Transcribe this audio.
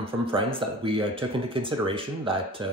From friends that we took into consideration that